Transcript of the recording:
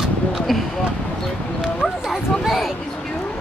What is that so big?